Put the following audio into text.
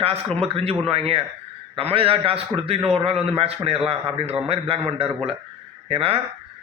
Task ரொம்ப cringe பண்ணுவாங்க, நம்மளே ஏதாவது டாஸ்க் கொடுத்து இன்னும் ஒரு நாள் வந்து மேட்ச் பண்ணிடலாம் அப்படின்ற மாதிரி பிளான் பண்ணிட்டார் போல். ஏன்னா